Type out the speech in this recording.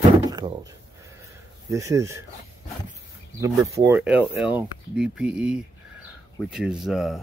It's called. This is number 4 LLDPE, which is